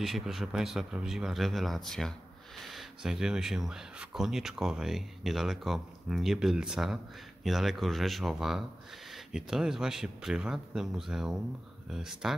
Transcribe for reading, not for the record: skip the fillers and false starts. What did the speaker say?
Dzisiaj, proszę Państwa, prawdziwa rewelacja. Znajdujemy się w Konieczkowej, niedaleko Niebylca, niedaleko Rzeszowa. I to jest właśnie prywatne muzeum.